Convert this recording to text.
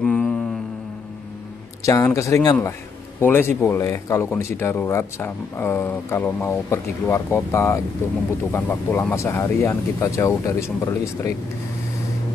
Jangan keseringan lah. Boleh sih boleh kalau kondisi darurat, kalau mau pergi keluar kota gitu, membutuhkan waktu lama seharian, kita jauh dari sumber listrik.